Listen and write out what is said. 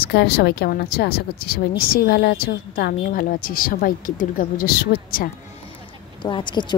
নমস্কার, সবাই কেমন আছো? আশা করছি সবাই নিশ্চয়ই ভালো আছো। তো আমিও ভালো আছি। সবাইকে দুর্গাপুজোর শুভেচ্ছা। তো আজকে।